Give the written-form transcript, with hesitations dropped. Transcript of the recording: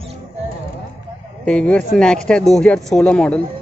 ते viewers next है 2016 model.